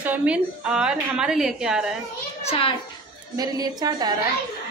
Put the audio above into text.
Chowmein. और हमारे लिए क्या आ रहा है? चाट। मेरे लिए चाट आ रहा है।